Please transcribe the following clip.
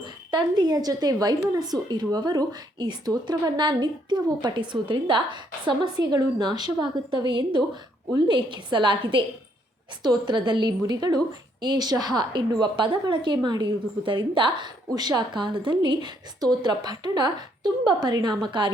ತಂದೆಯ ಜೊತೆ ವೈಮನಸ್ಸು ಇರುವವರು ಈ ಸ್ತೋತ್ರವನ್ನು ನಿತ್ಯವೂ ಪಠಿಸುವುದರಿಂದ ಸಮಸ್ಯೆಗಳು ನಾಶವಾಗುತ್ತವೆ ಎಂದು ಉಲ್ಲೇಖಿಸಲಾಗಿದೆ. ಸ್ತೋತ್ರದಲ್ಲಿ ಮುನಿಗಳು ಏಷಃ ಎನ್ನುವ ಪದ ಬಳಕೆ ಮಾಡಿರುವುದರಿಂದ ಉಷಾ ಕಾಲದಲ್ಲಿ ಸ್ತೋತ್ರ ಪಠಣ ತುಂಬ ಪರಿಣಾಮಕಾರಿ.